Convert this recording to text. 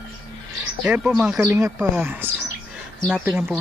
Ayan po mga kalingap, hanapin na po.